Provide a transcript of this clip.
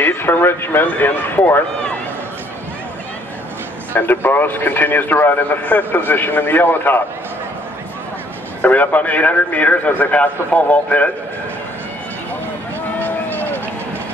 From Richmond in fourth. And DeBose continues to run in the fifth position in the yellow top. Coming up on 800 meters as they pass the pole vault pit.